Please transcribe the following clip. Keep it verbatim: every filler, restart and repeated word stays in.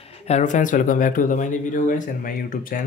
Hello friends, welcome back to the my video guys and my YouTube channel.